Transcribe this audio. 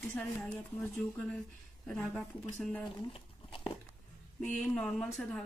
ये सारे धागे आपके पास, जो कलर का धागा आपको पसंद आए वो। मैं यही नॉर्मल सा धागा।